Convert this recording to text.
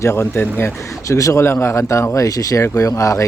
Content ngayon. So gusto ko lang kakantahan ko kayo, i-share ko yung aking